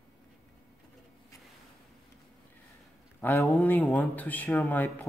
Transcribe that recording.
I only want to share my